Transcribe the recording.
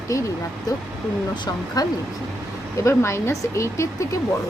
ঋণাত্মক পূর্ণ সংখ্যা লিখি। এবার -8-এর থেকে বড়।